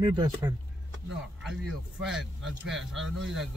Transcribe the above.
Your best friend. No, I'm your friend, not best. I don't know you that good.